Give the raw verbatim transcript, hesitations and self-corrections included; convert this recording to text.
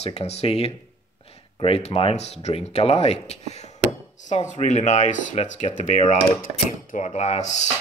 As you can see, great minds drink alike. Sounds really nice. Let's get the beer out into a glass.